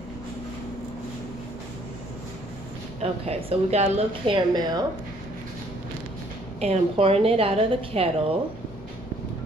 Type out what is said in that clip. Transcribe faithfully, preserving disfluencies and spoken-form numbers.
Okay, so we got a little caramel, and I'm pouring it out of the kettle.